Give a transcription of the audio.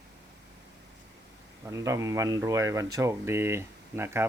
วันร่ำวันรวยวันโชคดีนะครับ